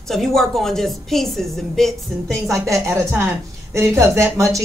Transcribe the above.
So if you work on just pieces and bits and things like that at a time, then it becomes that much